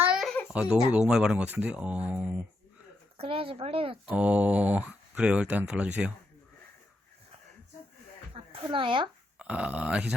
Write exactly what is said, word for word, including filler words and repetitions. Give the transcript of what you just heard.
아, 너무 너무 많이 바른 것 같은데. 어, 그래야지 빨리 낫죠. 어, 그래요. 일단 발라주세요. 아프나요? 아, 괜찮.